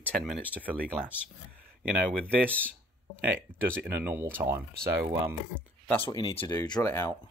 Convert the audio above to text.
10 minutes to fill your glass. You know, with this, it does it in a normal time. So that's what you need to do. Drill it out.